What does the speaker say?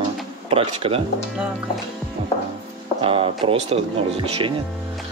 Практика, да? Да, конечно. Ага. А просто, ну, развлечение?